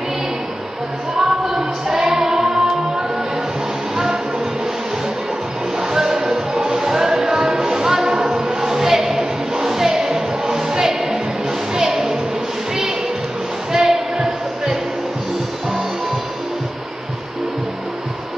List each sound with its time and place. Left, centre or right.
1.1 s music: centre
3.9 s music: centre
5.8 s music: centre
13.7 s basketball bounce: right